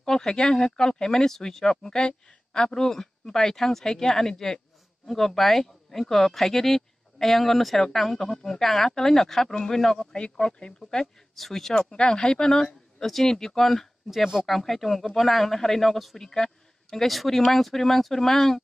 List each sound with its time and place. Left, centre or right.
0.0 s speech: centre
12.0 s speech: centre
14.1 s speech: centre